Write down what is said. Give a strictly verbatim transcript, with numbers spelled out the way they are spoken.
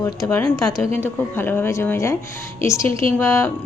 করতে পারেন, তাতেও কিন্তু খুব ভালোভাবে জমে যায়। স্টিল কিংবা।